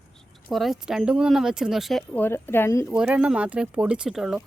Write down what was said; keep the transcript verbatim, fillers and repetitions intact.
കുറേ രണ്ട് മൂന്നെണ്ണം വെച്ചിരുന്നു. പക്ഷേ ഒരു രണ്ട് ഒരെണ്ണം മാത്രമേ പൊടിച്ചിട്ടുള്ളൂ.